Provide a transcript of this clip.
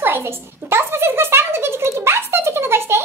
coisas. Então, se vocês gostaram do vídeo, clique bastante aqui no gostei.